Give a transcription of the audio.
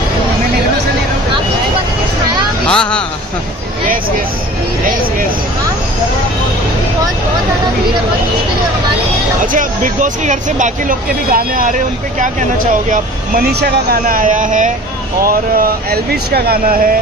आपने सुबह से कुछ खाया? हाँ। Yes. हाँ? बहुत बहुत ज़्यादा भीड़ है, बहुत मुश्किल है हमारे लिए। अच्छा, बिग बॉस के घर से बाकी लोग के भी गाने आ रहे हैं, उन पे क्या कहना चाहोगे आप? मनीषा का गाना आया है और एलविश का गाना है।